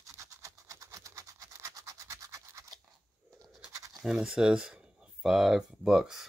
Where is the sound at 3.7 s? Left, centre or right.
Right.